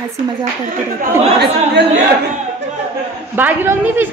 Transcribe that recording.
हंसी मजाक करते रहते हैं। बाकी लोग नहीं।